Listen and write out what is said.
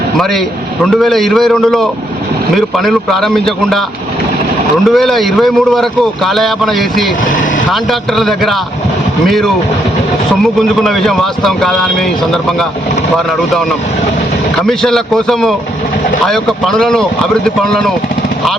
మరి 2022లో మీరు పనులు ప్రారంభించకుండా 2023 వరకు కాలయాపన చేసి కాంట్రాక్టర్ల దగ్గర మీరు సొమ్ము గుంజుకున్న విషయం వాస్తవం కాదా అని మేము ఈ సందర్భంగా వారిని అడుగుతా ఉన్నాం. కమిషన్ల కోసము ఆ యొక్క పనులను, అభివృద్ధి పనులను.